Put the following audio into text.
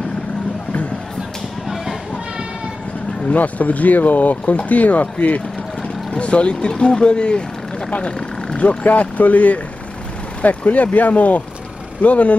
Il nostro giro continua, qui i soliti tuberi, giocattoli. Ecco, lì abbiamo, loro non